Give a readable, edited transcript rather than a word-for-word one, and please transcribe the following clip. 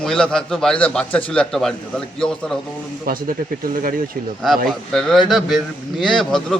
মহিলা থাকতো বাড়িতে, বাচ্চা ছিল একটা বাড়িতে, তাহলে কি অবস্থাটা হতো বলুন তো? পাশে তো একটা পেট্রোলের গাড়িও ছিল। হ্যাঁ, পেট্রোলটা নিয়ে ভদ্র।